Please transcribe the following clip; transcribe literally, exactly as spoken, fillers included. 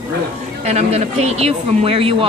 And I'm gonna paint you from where you are.